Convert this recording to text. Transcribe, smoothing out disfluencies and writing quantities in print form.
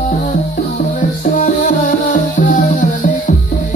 Tulis layang kangen iki.